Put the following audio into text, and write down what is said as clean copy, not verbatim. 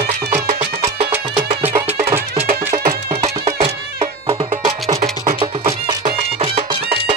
(no speech)